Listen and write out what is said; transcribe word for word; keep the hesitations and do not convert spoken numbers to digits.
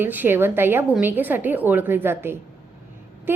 शेवंता या भूमिकेसाठी ओळखली जाते.